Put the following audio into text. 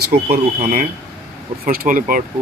इसको ऊपर उठाना है और फर्स्ट वाले पार्ट को।